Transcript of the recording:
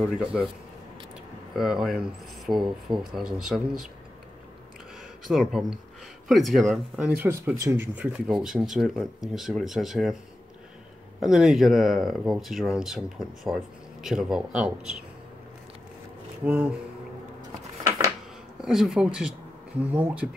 Already got the IN4007s. It's not a problem. Put it together, and you're supposed to put 250 volts into it, like you can see what it says here. And then you get a voltage around 7.5 kilovolt out. Well, that is a voltage multiplier.